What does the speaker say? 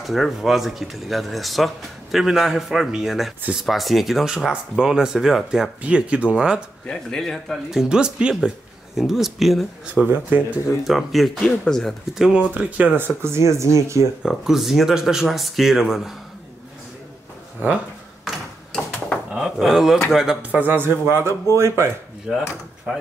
Tô nervosa aqui, tá ligado? É só terminar a reforminha, né? Esse espacinho aqui dá um churrasco bom, né? Você vê, ó, tem a pia aqui de um lado. Tem a grelha já tá ali. Tem duas pias, velho. Tem duas pias, né? Se for ver, ó, tem uma pia aqui, rapaziada. E tem uma outra aqui, ó, nessa cozinhazinha aqui, ó. É uma cozinha da churrasqueira, mano. Ó. Opa. Ô, louco, vai dar pra fazer umas revoadas boas, hein, pai? Já faz.